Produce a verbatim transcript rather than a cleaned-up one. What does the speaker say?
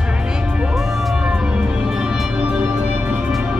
Turn it. Ooh.